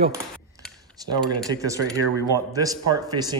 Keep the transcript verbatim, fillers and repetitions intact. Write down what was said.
Go. So now we're gonna take this right here. We want this part facing